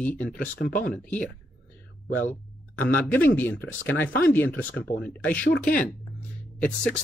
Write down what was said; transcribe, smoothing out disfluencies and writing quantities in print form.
The interest component here. Well, I'm not giving the interest. Can I find the interest component? I sure can. It's 6.